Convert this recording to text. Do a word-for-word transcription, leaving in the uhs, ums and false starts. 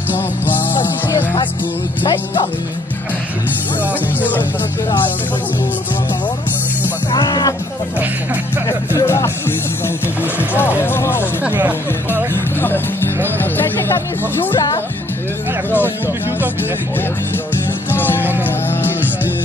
To dziś jest tak rzeźko. Grzesiek, tam jest dziura.